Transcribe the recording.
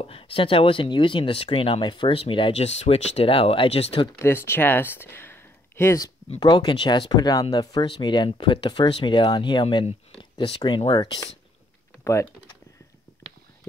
Since I wasn't using the screen on my first Mita, I just switched it out. I just took this chest, his broken chest, put it on the first Mita, and put the first Mita on him, and the screen works. But